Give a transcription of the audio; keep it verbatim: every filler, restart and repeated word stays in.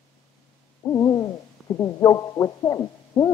We need to be yoked with him. He